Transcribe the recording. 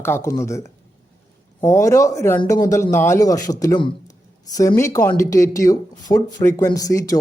കണക്കാക്കുന്നത്. ഓരോ 2 മുതൽ 4 വർഷത്തിലും semi quantitative food frequency.